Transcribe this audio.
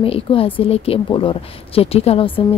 Iku hasilnya iki empuk, Lur. Jadi kalau.